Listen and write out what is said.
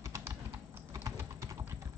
(no speech)